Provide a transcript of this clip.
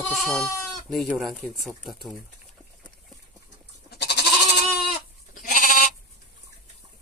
Folyamatosan 4 óránként szoptatunk.